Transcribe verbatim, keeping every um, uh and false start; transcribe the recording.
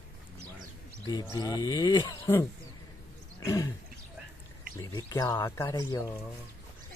बीबी बीबी क्या कर रही हो?